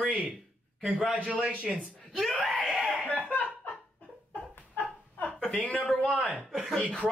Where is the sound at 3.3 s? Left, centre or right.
Left.